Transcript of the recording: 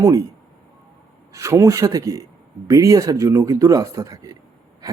তেমনই সমস্যা থেকে বেরিয়ে আসার জন্য কিন্তু রাস্তা থাকে।